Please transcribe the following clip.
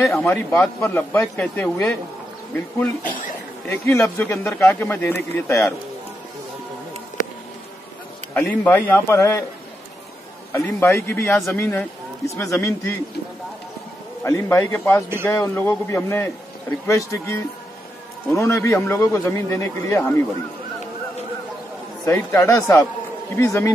हमारी बात पर लब्बैक कहते हुए बिल्कुल एक ही लफ्ज़ों के अंदर कहा कि मैं देने के लिए तैयार हूँ। अलीम भाई यहाँ पर है, अलीम भाई की भी यहाँ जमीन है, इसमें जमीन थी। अलीम भाई के पास भी गए, उन लोगों को भी हमने रिक्वेस्ट की, उन्होंने भी हम लोगों को जमीन देने के लिए हामी भरी। सईद टाडा साहब की भी जमीन।